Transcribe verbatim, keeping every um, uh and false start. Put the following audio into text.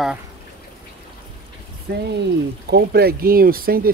Sem, com preguinho, sem deixar.